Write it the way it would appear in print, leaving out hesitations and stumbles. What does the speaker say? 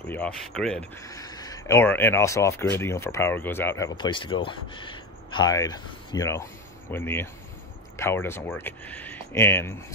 Off grid, and also off grid, you know, if our power goes out, have a place to go hide, you know, when the power doesn't work. And